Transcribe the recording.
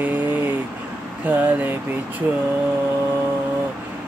Could it be true?